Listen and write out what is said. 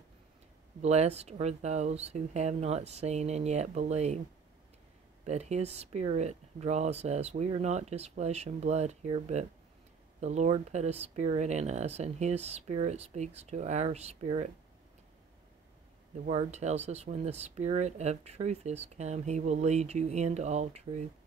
Blessed are those who have not seen and yet believe. But His Spirit draws us. We are not just flesh and blood here, but the Lord put a spirit in us, and His Spirit speaks to our spirit. The Word tells us when the Spirit of truth is come, He will lead you into all truth.